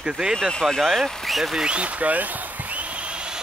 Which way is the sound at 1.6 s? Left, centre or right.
Right.